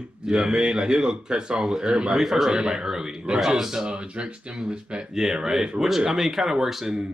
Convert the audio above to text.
You know what I mean? Like he'll go catch songs with everybody He fucks with early. everybody early. Which They call it the Drake stimulus pack. Yeah, right. Which Yeah, for real. I mean, kind of works in.